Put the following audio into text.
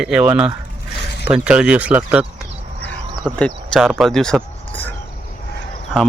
एव्हाना 45 दिवस लागतात. प्रत्येक 4-5 दिवसात हा.